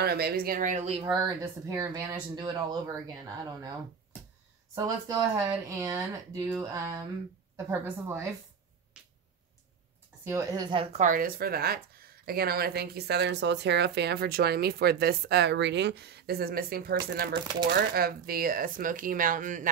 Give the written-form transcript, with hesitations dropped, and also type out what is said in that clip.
Don't know. Maybe he's getting ready to leave her and disappear and vanish and do it all over again. I don't know. So let's go ahead and do the purpose of life. See what his card is for that. Again, I want to thank you, Southern Soul Tarot fan, for joining me for this reading. This is missing person number 4 of the Smoky Mountain.